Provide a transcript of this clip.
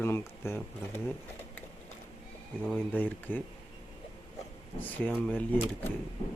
நமக்கு தேவைப்படுது. இதோ இந்த இருக்குது, சேம் வேல்யூ இருக்குது.